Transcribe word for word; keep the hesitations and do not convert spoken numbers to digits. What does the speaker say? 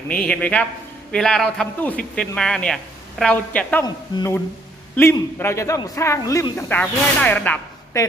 นี้เห็นไหมครับ เวลาเราทำตู้ สิบ เซนมาเนี่ยเราจะต้องหนุนลิ่ม เราจะต้องสร้างลิ่มต่างๆ เพื่อให้ได้ระดับ แต่